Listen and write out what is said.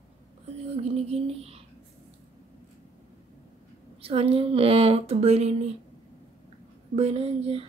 Gini-gini. Misalnya mau tebelin ini, tebelin aja.